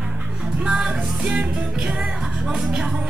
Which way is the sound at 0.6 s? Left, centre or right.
Centre.